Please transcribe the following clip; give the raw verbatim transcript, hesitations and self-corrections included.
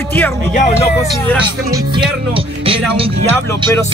Tierno. Ya lo consideraste muy tierno. Era un diablo, pero